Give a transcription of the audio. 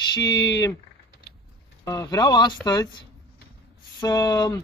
Și vreau astăzi să